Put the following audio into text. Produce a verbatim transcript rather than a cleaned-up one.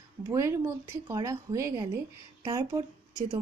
বইয়ের মধ্যে করা হয়ে গেলে তারপর যে।